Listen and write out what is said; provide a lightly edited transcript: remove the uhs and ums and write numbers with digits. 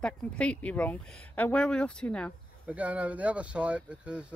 That completely wrong. Where are we off to now? We're going over the other side because